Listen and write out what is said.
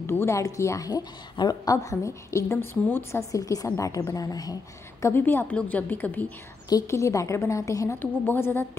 दूध ऐड किया है और अब हमें एकदम स्मूथ सा सिल्की सा बैटर बनाना है। कभी भी आप लोग जब भी कभी केक के लिए बैटर बनाते हैं ना, तो वो बहुत ज़्यादा।